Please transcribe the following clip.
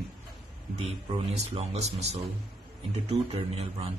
The peroneus longus muscle into two terminal branches.